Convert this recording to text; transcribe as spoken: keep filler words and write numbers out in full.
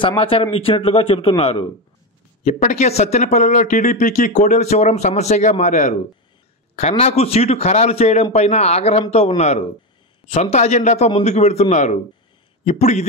సమాచారం ఇచ్చినట్లుగా చెబుతున్నారు. ఇప్పటికే సత్తెనపల్లిలో టీడీపీకి కోడెల శివరాం సమస్యగా మారారు. కన్నాకు సీటు ఖరారు చేయడం పైన ఆగ్రహంతో ఉన్నారు. సొంత అజెండాతో ముందుకు వెళుతున్నారు. ఇప్పుడు ఇదే.